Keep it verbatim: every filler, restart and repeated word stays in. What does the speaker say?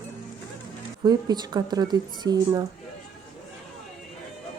Випічка традиційна.